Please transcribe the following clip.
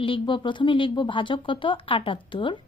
প্রথমে লিখব ভাজক কত? 78।